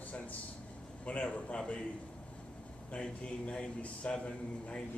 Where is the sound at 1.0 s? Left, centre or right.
Left.